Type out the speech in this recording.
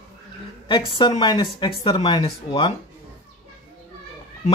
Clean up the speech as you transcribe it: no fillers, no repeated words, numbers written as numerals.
X r minus x r minus 1.